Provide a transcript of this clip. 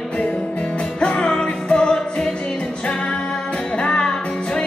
Hungry for attention and trying to hide between.